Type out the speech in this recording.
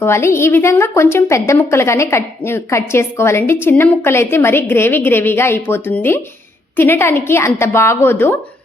ఈ విధంగా కొంచెం పెద్ద ముక్కలుగానే కట్ చేసుకోవాలండి. చిన్న ముక్కలైతే మరి గ్రేవీ గ్రేవీగా అయిపోతుంది, తినటానికి అంత బాగోదు.